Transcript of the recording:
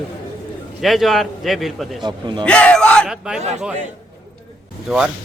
જય જોહાર, જય ભીલ પ્રદેશ. આપનું નામ? ભરતભાઈ ભાગોર. જોહાર.